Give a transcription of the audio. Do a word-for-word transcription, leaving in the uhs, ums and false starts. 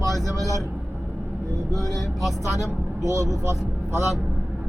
Malzemeler, e, böyle pastane dolabı falan.